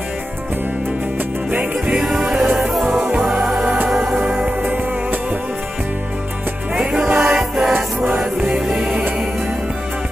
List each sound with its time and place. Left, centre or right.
1.5 s music: right
2.0 s music: centre
3.6 s music: right
4.1 s music: centre
6.7 s music: centre
7.7 s music: right
8.5 s music: centre
8.8 s music: right